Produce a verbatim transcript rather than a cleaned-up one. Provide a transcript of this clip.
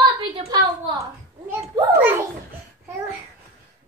Be the power. Woo!